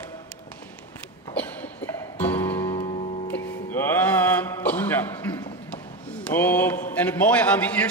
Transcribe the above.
Ja. Oh, en het mooie aan die Ierse